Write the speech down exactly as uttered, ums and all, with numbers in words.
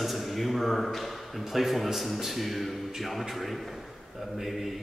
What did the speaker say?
Sense of humor and playfulness into geometry that maybe.